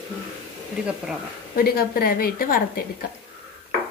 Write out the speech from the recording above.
ഒരു കപ്പ് റവ. 1 കപ്പ് റവ ഇട്ട് വറുത്തെടുക്കാം.